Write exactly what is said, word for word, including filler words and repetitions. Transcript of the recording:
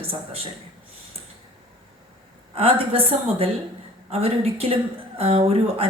സന്തോഷമല്ലേ? ആ ദിവസം മുതൽ അവരൊരിക്കലും ആ, ഒരു.